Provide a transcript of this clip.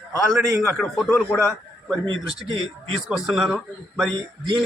Already అక్కడ ఫోటోలు కూడా మరి మీ దృష్టికి తీసుకొస్తున్నాను. మరి దీని.